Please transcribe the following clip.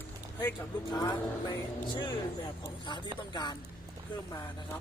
ให้กับลูกค้าในชื่อแบบของลูกค้าที่ต้องการเพิ่มมานะครับ